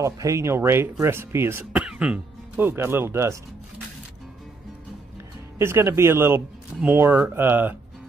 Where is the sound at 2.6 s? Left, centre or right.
Right.